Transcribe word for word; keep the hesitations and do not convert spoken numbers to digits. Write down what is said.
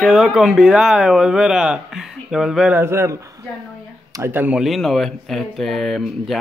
Quedó convidada de volver a, de volver a hacerlo. Ya no, ya. Ahí está el molino, ¿ves? Este, ya.